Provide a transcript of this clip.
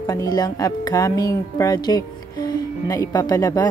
Kanilang upcoming project na ipapalabas.